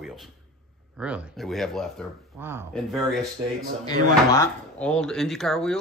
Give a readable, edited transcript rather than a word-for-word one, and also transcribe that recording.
Wheels. Really? That we have left. They're in various states. Anyone want old IndyCar wheels?